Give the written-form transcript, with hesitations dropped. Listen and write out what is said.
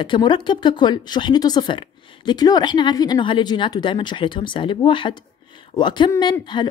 كمركب ككل شحنته صفر. الكلور إحنا عارفين انه هالوجينات ودائما شحنتهم سالب واحد، وأكمل.